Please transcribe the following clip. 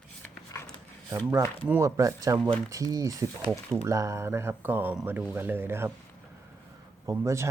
สำหรับงวดประจำวันที่ 16 ตุลานะครับ ก็มาดูกันเลยนะครับ ผมก็ใช้